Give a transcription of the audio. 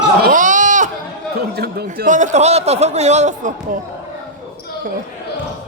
와! 동점 동점. 화났다, 화났다. 성근이 화났어.